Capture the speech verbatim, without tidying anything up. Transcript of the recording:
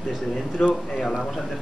Desde dentro, eh, hablábamos antes.